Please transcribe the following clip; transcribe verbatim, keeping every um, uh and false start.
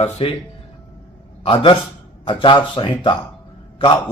से आदर्श आचार संहिता का।